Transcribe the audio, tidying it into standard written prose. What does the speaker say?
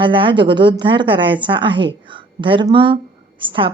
मला जगदोद्धार करायचा आहे. धर्म.